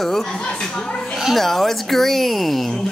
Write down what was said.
No, it's green.